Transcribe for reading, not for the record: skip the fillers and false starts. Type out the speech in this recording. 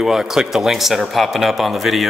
Click the links that are popping up on the video.